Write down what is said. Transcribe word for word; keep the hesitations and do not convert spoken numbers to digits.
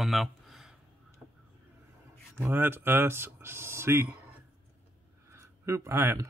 One though. Let us see. Oop, I am.